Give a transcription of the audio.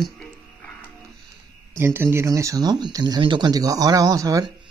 Ya entendieron eso, ¿no? El pensamiento cuántico. Ahora vamos a ver.